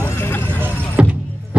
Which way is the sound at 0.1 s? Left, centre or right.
Left.